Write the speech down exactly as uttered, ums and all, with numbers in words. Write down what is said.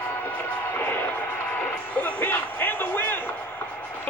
For the pin and the win.